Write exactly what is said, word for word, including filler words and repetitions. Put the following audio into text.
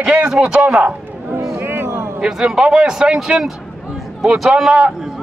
Against Botswana. If Zimbabwe is sanctioned, Botswana.